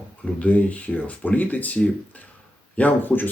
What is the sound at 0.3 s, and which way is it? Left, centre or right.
Speech, left.